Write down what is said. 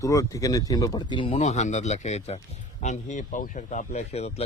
तुरळक ठिकाणी थेंब पडतील म्हणून हा अंदाज लक्षात घ्यायचा. आणि हे पाहू शकता आपल्या शेतातलं.